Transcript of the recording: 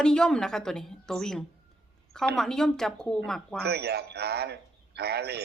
นิยมนะคะ ตัวนี้ ตัววิ่ง เขามักนิยมจับคู่มากกว่า คืออยากหาเล